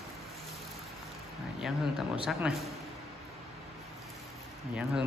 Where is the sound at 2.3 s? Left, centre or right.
Centre.